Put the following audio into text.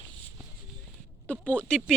ตุปุติปิ